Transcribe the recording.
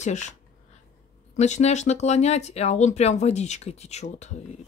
Начинаешь наклонять, а он прям водичкой течет.